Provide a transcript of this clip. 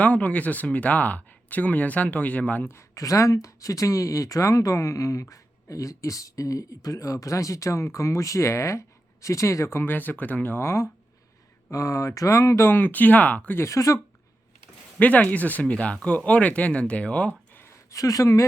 중앙동에 있었습니다. 지금은 연산동이지만 부산시청이 중앙동 부산시청 근무시에 시청에서 근무했었거든요. 중앙동 지하 그게 수석 매장이 있었습니다. 그 오래됐는데요. 수석.